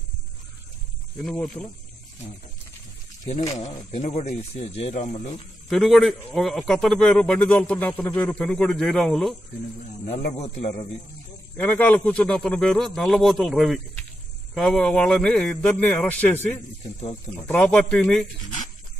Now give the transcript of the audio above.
ఎన్నుబోతులు పెనుగొడి జయరాములు, పెనుగొడి ఒక అతని పేరు, బండి తోలుతున్న అతని పేరు పెనుగొడి జయరాములు, నల్లబోతుల రవి, వెనకాల కూర్చున్న అతని పేరు నల్లబోతుల రవి. వాళ్ళని ఇద్దరిని అరెస్ట్ చేసి ప్రాపర్టీని.